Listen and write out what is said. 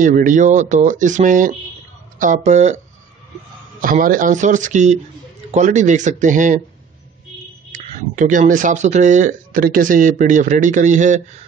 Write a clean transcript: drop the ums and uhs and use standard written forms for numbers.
ये वीडियो, तो इसमें आप हमारे आंसर्स की क्वालिटी देख सकते हैं, क्योंकि हमने साफ़ सुथरे तरीके से ये PDF ready करी है।